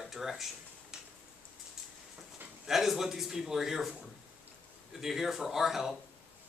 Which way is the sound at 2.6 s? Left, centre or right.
Centre.